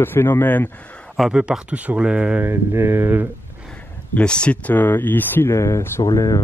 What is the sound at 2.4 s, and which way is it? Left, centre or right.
Speech, right.